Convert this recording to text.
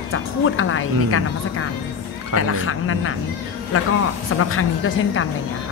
จะพูดอะไรในการนมัสการแต่ละครั้งนั้นๆ แล้วก็สำหรับครั้งนี้ก็เช่นกันอะไรเงี้ยค่ะ